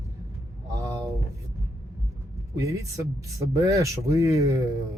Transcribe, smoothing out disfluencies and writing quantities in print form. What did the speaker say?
А уявіть себе, що ви.